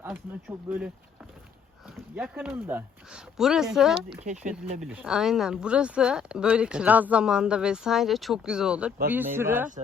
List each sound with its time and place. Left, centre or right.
0.0 s speech: centre
2.1 s speech: centre
4.2 s speech: right
4.8 s speech: centre